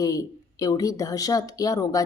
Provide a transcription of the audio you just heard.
एवढी दहशत या रोगाची.